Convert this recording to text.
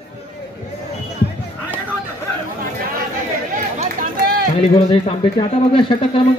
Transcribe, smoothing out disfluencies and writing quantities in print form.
चांगली गोलंदाजी तांबेची. आता बघूया षटक क्रमांक.